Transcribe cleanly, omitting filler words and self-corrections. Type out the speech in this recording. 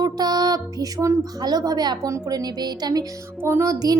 ভীষণ ভালোভাবে আপন করে নেবে, এটা আমি কোনো দিন।